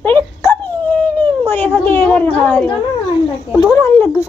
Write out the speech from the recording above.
मैंने कभी ये नहीं इनको देखा कि ये इधर नहा रहे हो। दोनों। दोनों अलग।